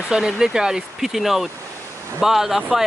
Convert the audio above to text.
Sun is literally spitting out balls of fire.